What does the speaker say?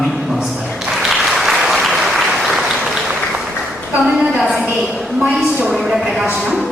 നമസ്കാരം. കമലദാസിന്റെ മൈ സ്റ്റോറിയുടെ പ്രകാശനം.